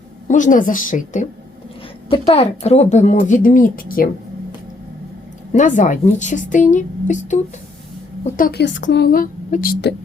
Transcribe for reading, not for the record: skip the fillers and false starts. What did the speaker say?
Можна зашити. Тепер робимо відмітки на задній частині, ось тут. Отак я склала, бачите?